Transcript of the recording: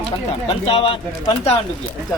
55 55 55 રૂપિયા.